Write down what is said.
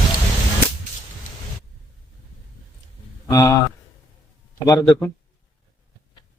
আবারও দেখুন।